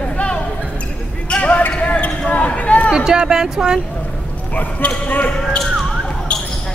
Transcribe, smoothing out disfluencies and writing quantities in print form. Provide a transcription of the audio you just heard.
Good job, Antoine. Watch press right.